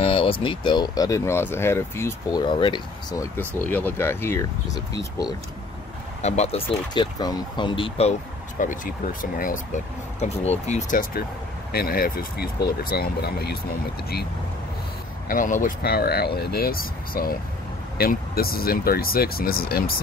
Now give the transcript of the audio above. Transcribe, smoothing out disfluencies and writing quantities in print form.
What's neat though, I didn't realize it had a fuse puller already. So like this little yellow guy here is a fuse puller. I bought this little kit from Home Depot. It's probably cheaper somewhere else, but it comes with a little fuse tester, and it has this fuse puller of its own, but I'm gonna use the one with the Jeep. I don't know which power outlet it is, so this is M36 and this is M6.